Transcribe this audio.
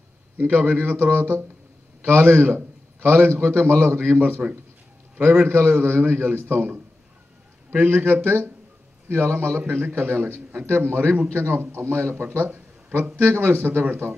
ఇంకా పెరిగిన తర్వాత కాలేజీకి పోతే మళ్ళీ reimbursement, private college చదివినా ఇవాళ ఇస్తూ ఉన్నాను. పెళ్ళికి వస్తే ఇవాళ మళ్ళీ పెళ్ళికి కళ్యాణ లక్ష్మి. అంటే మరీ ముఖ్యంగా అమ్మాయిల పట్ల ప్రత్యేకమైన శ్రద్ధ పెడతా ఉన్నాం.